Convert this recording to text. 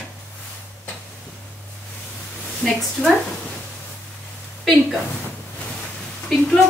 Next one pink. పింక్లో.